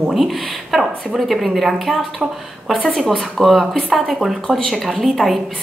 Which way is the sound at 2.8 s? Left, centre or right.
Centre.